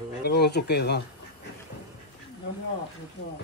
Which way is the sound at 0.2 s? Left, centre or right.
Left.